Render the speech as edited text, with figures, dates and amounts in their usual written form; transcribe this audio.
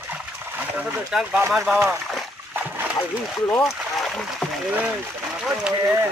Mas bawa.